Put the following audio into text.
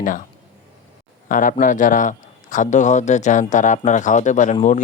না। আর আপনারা যারা খাদ্য খাওয়াতে চান তারা আপনারা খাওয়াতে পারেন মুরগি।